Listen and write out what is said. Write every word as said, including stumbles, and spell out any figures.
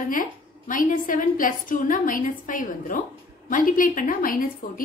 Minus seven plus டூனா minus five வந்துடும். Multiply பண்ணா மைனஸ் ஃபோர்டீன்.